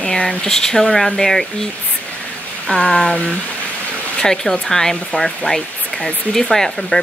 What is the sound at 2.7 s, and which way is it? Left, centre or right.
Speech, centre.